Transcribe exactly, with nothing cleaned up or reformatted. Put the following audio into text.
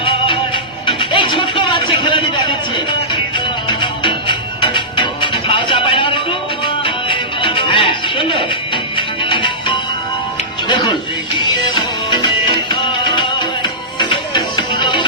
এই ছোট্ট বাচ্চা খেলাটি দেখাচ্ছে। পাও চাপায় না একটু। হ্যাঁ, সুন্দর। দেখুন।